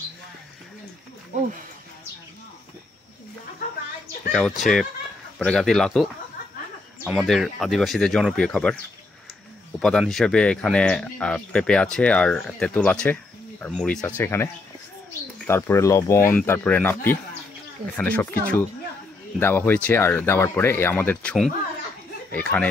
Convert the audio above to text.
এটা হচ্ছে গাতি লাতু, আমাদের আদিবাসীদের জনপ্রিয় খাবার। উপাদান হিসেবে এখানে পেঁপে আছে আর তেঁতুল আছে আর মরিচ আছে এখানে, তারপরে লবণ, তারপরে নাপি, এখানে সব কিছু দেওয়া হয়েছে। আর দেওয়ার পরে এই আমাদের ছুং এখানে।